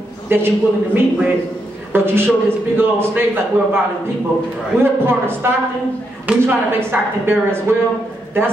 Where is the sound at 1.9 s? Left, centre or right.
Right.